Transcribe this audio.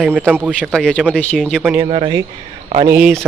मित्रांनो, बघू शकता, याच्यामध्ये CNG पण येणार आहे आणि ही.